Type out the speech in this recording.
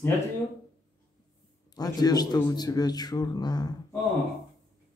Снять ее? Одежда у тебя черная. А.